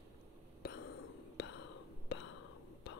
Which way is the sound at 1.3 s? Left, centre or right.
Left.